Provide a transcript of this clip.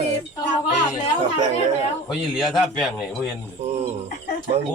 เราก็อาบแล้วทาแป้งแล้ว เขายี่เหลียถ้าแป้งไงบ่เห็น อืม